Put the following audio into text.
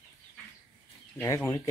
Để con.